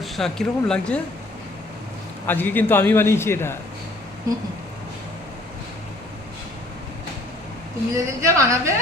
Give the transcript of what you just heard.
কীরকম লাগছে? আজকে কিন্তু আমি বানিয়েছি এটা। তুমি যেদিনকে বানাবে।